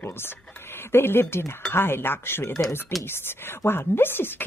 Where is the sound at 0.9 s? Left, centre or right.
Left.